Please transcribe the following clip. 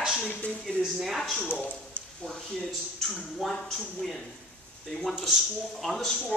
Actually think it is natural for kids to want to win. They want the score on the score.